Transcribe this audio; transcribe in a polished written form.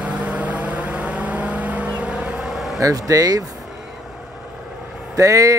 There's Dave. Dave.